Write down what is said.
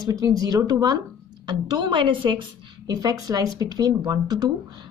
Between 0 to 1 and 2 minus x if x lies between 1 to 2.